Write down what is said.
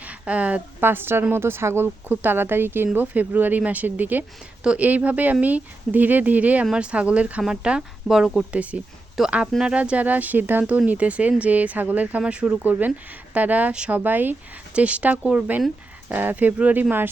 5টার মতো ছাগল খুব তাড়াতাড়ি কিনবো ফেব্রুয়ারি মাসের দিকে। তো এইভাবে আমি ধীরে ধীরে আমার ছাগলের খামারটা বড় করতেছি। তো আপনারা যারা সিদ্ধান্ত নিতেছেন যে ছাগলের খামার শুরু করবেন, তারা সবাই চেষ্টা করবেন ফেব্রুয়ারি মার্চ।